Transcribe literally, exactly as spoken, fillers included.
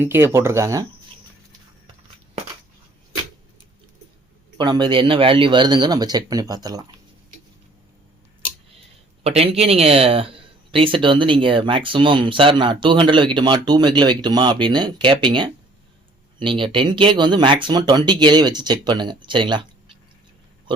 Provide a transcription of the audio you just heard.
K போட்டிருக்காங்க. இப்போ நம்ம இது என்ன வேல்யூ வருதுங்க நம்ம செக் பண்ணி பார்த்துடலாம். இப்போ டென் கே நீங்கள் ப்ரீசெட் வந்து நீங்கள் மேக்ஸிமம் சார் நான் டூ ஹண்ட்ரடில் வைக்கட்டுமா, டூ மெக்கில் வைக்கட்டுமா அப்படின்னு கேட்பீங்க. நீங்கள் டென் கேக்கு வந்து மேக்ஸிமம் டுவெண்ட்டி கேலே வச்சு செக் பண்ணுங்கள், சரிங்களா? ஒரு.